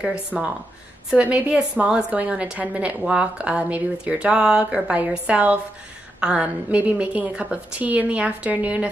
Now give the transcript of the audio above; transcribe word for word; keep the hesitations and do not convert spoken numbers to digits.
Or small. So it may be as small as going on a ten minute walk, uh, maybe with your dog or by yourself, um, maybe making a cup of tea in the afternoon.